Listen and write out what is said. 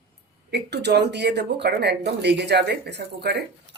একটু জল দিয়ে দেবো, কারণ একদম লেগে যাবে প্রেসার কুকারে।